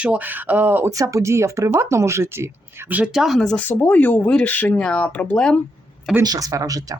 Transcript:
Що оця подія в приватному житті вже тягне за собою вирішення проблем в інших сферах життя.